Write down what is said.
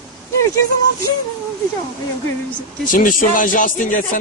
Gerekirse vampir ama yok öyle bir şey. Şimdi şuradan Justin geçsen.